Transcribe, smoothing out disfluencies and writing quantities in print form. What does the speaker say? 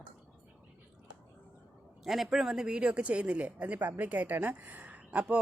ഞാൻ എപ്പോഴും വന്ന് വീഡിയോ ഒക്കെ ചെയ്യുന്നില്ലേ, അതിന് പബ്ലിക്കായിട്ടാണ്. അപ്പോൾ.